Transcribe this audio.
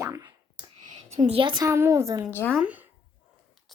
Şimdi yatağıma uzanacağım.